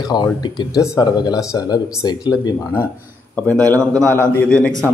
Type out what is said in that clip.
Hall ticket സർവകലാശാല വെബ്സൈറ്റിൽ ലഭ്യമാണ്. അപ്പോൾ എന്തായാലും നമുക്ക് 4-ാം തീയതി തന്നെ എക്സാം.